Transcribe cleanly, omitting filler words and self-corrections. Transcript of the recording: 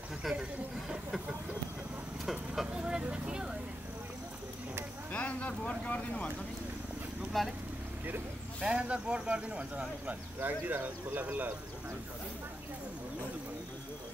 Passenger board गरिदिनु भन्छ नि लुक्लाले। के अरे? प्यासेन्जर बोर्ड गरिदिनु भन्छ लुक्लाले। राखिदिइराख, खुल्ला खुल्ला।